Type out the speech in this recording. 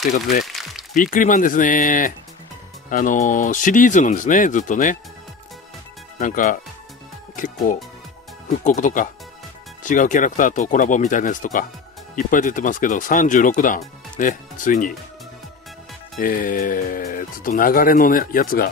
ということで、ビックリマンですね。シリーズなんですね、ずっとね。なんか、結構、復刻とか、違うキャラクターとコラボみたいなやつとか、いっぱい出てますけど、36弾、ね、ついに、ずっと流れのね、やつが。